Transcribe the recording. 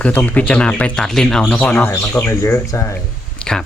คือต้องพิจารณาไปตัดเล่นเอานะพ่อเนาะ ใช่มันก็ไม่เยอะใช่ ครับ